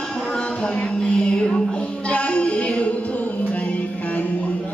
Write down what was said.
Hoa thật nhiều, trái yêu thương đầy cành.